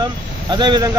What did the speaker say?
అదేవిధంగా.